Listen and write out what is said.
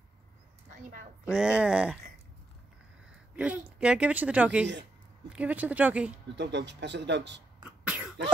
Not in your mouth. Yeah. Yeah, give it to the doggy. Yeah. Give it to the doggy. The dog dogs. Pass it to the dogs.